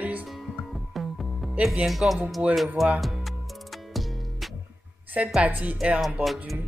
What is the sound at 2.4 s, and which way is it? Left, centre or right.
Speech, right.